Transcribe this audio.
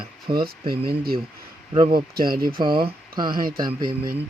First Payment Due ระบบจะ default ค่าให้ตาม Payment.